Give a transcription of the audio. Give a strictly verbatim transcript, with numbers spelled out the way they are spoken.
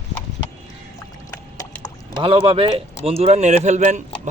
ভালোভাবে বন্ধুরা নেড়ে ফেলবেন।